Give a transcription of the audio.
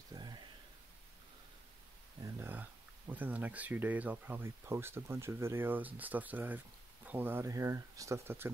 There. And within the next few days, I'll probably post a bunch of videos and stuff that I've pulled out of here, stuff that's going